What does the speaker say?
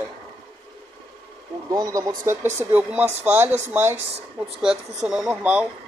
O dono da motocicleta percebeu algumas falhas, mas a motocicleta funcionou normal.